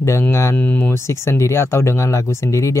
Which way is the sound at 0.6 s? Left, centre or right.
Centre.